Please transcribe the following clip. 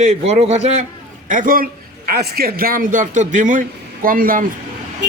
এই বড় কথা। এখন আজকে দাম দর তো দিমই, কম দাম।